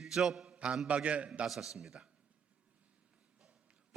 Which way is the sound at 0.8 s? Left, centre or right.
Right.